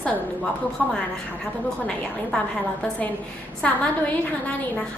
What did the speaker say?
เสริมหรือว่าเพิ่มเข้ามานะคะ ถ้าเพื่อนๆคนไหนอยากเล่นตามแผน100%สามารถดูได้ที่ทางด้านนี้นะคะ